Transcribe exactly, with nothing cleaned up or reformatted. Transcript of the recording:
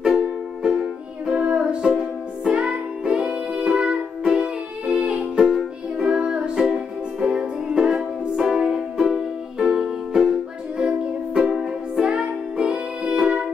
The emotion is suddenly of me. The emotion is building up inside of me. What you looking for? Suddenly.